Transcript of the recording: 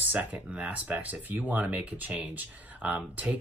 Second in aspects, if you want to make a change, take